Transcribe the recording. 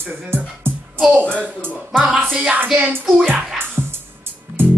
Oh, mama say again, booyaka.